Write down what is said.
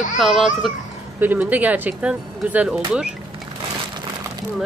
Kahvaltılık bölümünde gerçekten güzel olur. Bunları